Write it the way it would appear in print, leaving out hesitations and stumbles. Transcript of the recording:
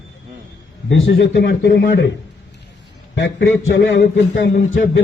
DC ಜೊತೆ ಮಾಡ್ತಿರೋ ಮಾಡ್ರಿ. ಫ್ಯಾಕ್ಟ್ರಿ ಚಲೋ ಆಗೋಕ್ಕಿಂತ ಮುಂಚೆ ಬಿಲ್.